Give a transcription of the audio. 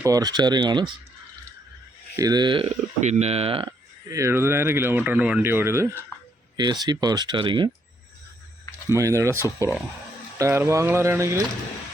Power steering ആണ് ഇത്. പിന്നെ 70,000 കിലോമീറ്ററാണ് വണ്ടി ഓടിയത്. AC power steering, മഹീന്ദ്രയുടെ Supro. Tyre ഭാഗങ്ങൾ പറയുകയാണെങ്കിൽ